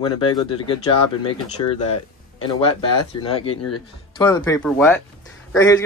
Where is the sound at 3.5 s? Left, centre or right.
Left.